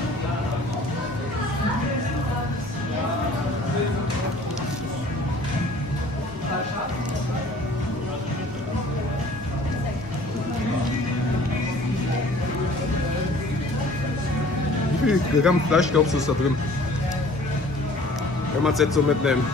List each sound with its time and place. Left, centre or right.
15.0 s speech: centre
18.6 s speech: centre